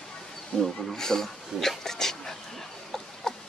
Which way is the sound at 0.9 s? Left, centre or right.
Centre.